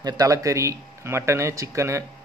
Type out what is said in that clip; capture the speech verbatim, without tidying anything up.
இந்த தலைக்கறி, mutton, chicken.